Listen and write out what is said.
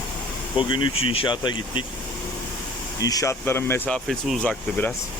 Bugün 3 inşaata gittik. İnşaatların mesafesi uzaktı biraz.